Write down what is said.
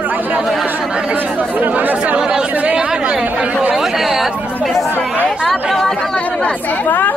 Ah, però l'Anna l'ha gravat.